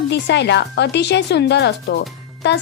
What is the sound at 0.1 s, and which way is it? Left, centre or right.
Speech, left.